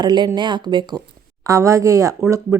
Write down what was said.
ಹರಳೆಣ್ಣೆ ಹಾಕಬೇಕು. ಅವಾಗೆಯ ಉಳುಕ್.